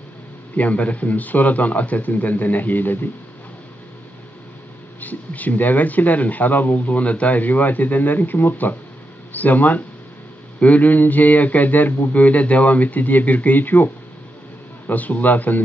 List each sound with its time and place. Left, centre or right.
0.6 s speech: left
5.0 s speech: left
14.9 s speech: left